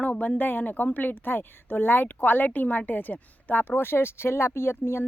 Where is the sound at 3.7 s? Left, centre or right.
Left.